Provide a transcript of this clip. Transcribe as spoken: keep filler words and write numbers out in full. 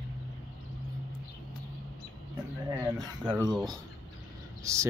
And then got a little